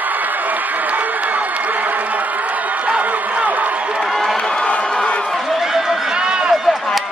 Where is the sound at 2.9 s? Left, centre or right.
Right.